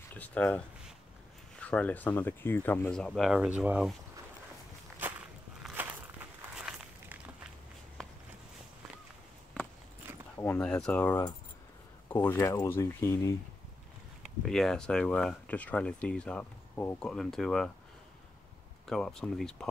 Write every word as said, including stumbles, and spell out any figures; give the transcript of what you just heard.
Just uh, trellis some of the cucumbers up there as well. That one there's our uh, courgette or zucchini. But yeah, so uh, just trellised these up, or got them to uh, go up some of these.